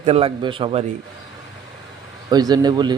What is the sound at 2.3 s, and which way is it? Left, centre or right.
Speech, centre.